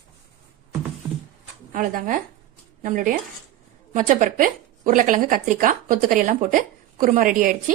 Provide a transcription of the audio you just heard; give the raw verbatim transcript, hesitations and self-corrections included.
அவ்வளோதாங்க, நம்மளுடைய மொச்சப்பருப்பு, உருளைக்கிழங்கு, கத்திரிக்காய், கொத்துக்கறி எல்லாம் போட்டு குருமா ரெடி ஆயிடுச்சு.